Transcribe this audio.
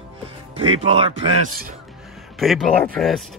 People are pissed. People are pissed.